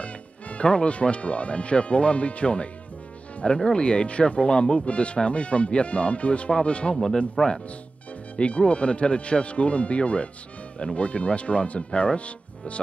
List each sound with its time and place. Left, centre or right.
0.0 s speech: left
7.2 s speech: centre
8.4 s speech: left